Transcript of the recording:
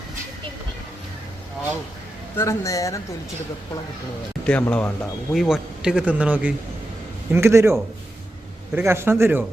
ഇത്ര നേരം തൊലിച്ചെടുത്ത് എപ്പോഴും കിട്ടണത് കിട്ടിയ നമ്മളെ വേണ്ട. പോയി ഒറ്റക്ക് തിന്ന് നോക്കി. എനിക്ക് തരുമോ? ഒരു കഷ്ണം തരുമോ?